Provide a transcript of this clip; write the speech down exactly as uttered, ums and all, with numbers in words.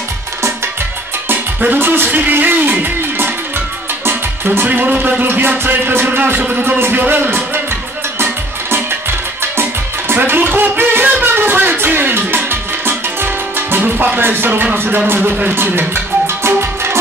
Pentru toți fiii ei, în primul rând pentru viața ei, pentru nașă, pentru domnul Viorel, pentru copiii ei, pentru băieții ei, pentru fata ei să rămână să dea Dumnezeu fericire.